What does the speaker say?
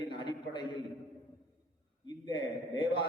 அடிப்படையில் இந்த தேவா.